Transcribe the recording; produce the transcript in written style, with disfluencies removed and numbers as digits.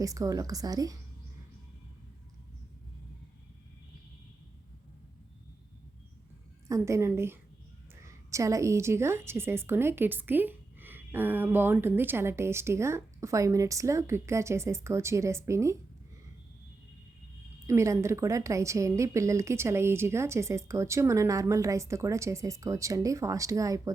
వేసుకోవాలి ఒకసారి. అంతేనండి, చాలా ఈజీగా చేసేసుకునే కిడ్స్కి బాగుంటుంది, చాలా టేస్టీగా 5 మినిట్స్లో క్విక్గా చేసేసుకోవచ్చు ఈ రెసిపీని. మీరందరూ కూడా ట్రై చేయండి. పిల్లలకి చాలా ఈజీగా చేసేసుకోవచ్చు. మన నార్మల్ రైస్తో కూడా చేసేసుకోవచ్చు అండి, ఫాస్ట్గా అయిపోతుంది.